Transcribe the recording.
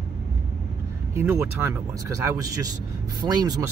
He knew what time it was because I was just, flames must